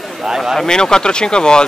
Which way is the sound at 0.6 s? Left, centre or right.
Left.